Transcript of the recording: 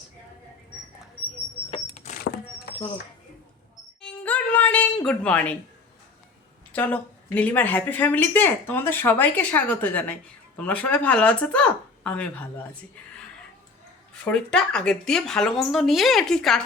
চলো, good morning, good morning. চলো, নীলিমার হ্যাপি ফ্যামিলিতে তোমাদের সবাইকে স্বাগত জানাই। তোমরা সবাই ভালো আছো তো? আমি ভালো আছি। শরীরটা আগের দিয়ে ভালো মন্দ নিয়ে আর কি।